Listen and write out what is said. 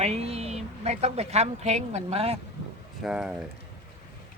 ไม่ต้องไปค้ำเคร่งมันมาก ใช่